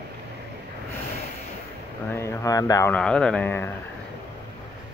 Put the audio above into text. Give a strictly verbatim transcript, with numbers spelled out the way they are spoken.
Đây, hoa anh đào nở rồi nè.